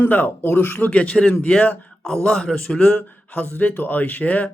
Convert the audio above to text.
Da oruçlu geçirin diye Allah Resulü Hazreti Ayşe'ye.